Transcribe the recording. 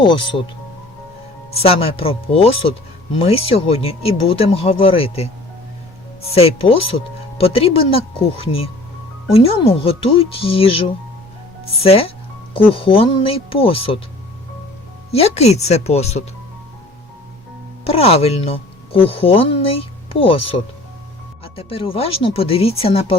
Посуд. Саме про посуд ми сьогодні і будемо говорити. Цей посуд потрібен на кухні. У ньому готують їжу. Це кухонний посуд. Який це посуд? Правильно, кухонний посуд. А тепер уважно подивіться на